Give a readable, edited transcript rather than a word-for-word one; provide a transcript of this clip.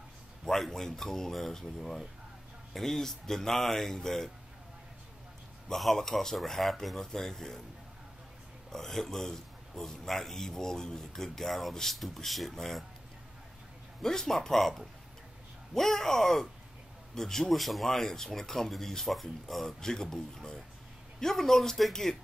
Right-wing coon ass nigga, right? And he's denying that the Holocaust ever happened, I think, and Hitler was not evil, he was a good guy, and all this stupid shit, man. This is my problem. Where are the Jewish Alliance when it comes to these fucking jigaboos, man? You ever notice they get